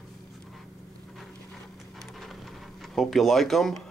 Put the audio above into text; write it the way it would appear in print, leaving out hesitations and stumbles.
Hope you like them.